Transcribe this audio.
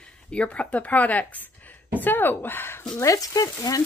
the products. So let's get